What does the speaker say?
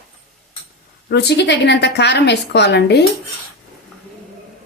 రుచికి తగినంత కారం వేసుకోవాలండి.